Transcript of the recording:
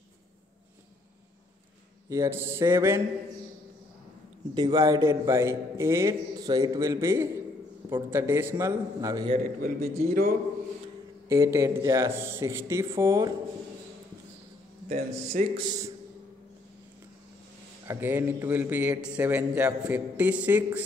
Here 7 divided by 8, so it will be, put the decimal, now here it will be 0, 8 8 ja 64, then 6, again it will be 8 7 ja 56.